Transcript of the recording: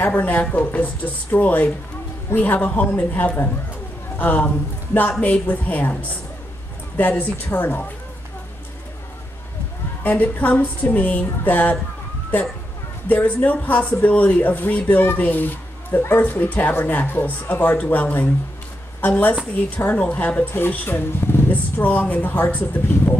Tabernacle is destroyed, we have a home in heaven, not made with hands, that is eternal. And it comes to me that there is no possibility of rebuilding the earthly tabernacles of our dwelling unless the eternal habitation is strong in the hearts of the people.